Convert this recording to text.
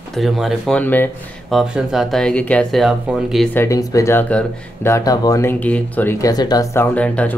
तो जो हमारे फ़ोन में ऑप्शंस आता है कि कैसे आप फ़ोन की सेटिंग्स पे जाकर डाटा वार्निंग की, सॉरी, कैसे touch sound and touch.